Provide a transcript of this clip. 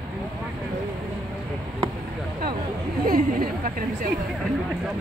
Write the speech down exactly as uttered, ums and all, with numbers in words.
Oh, we pakken hem zelf even.